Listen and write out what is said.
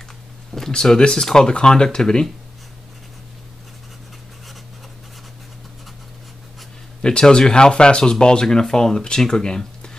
So this is called the conductivity. It tells you how fast those balls are going to fall in the pachinko game.